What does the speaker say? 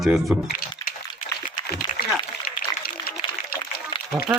చేస్తున్నారు.